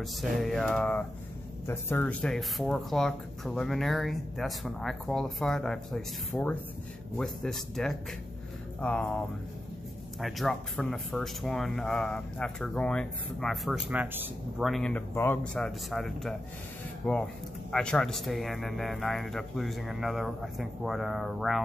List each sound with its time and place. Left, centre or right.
0.0 s speech: centre
10.2 s speech: centre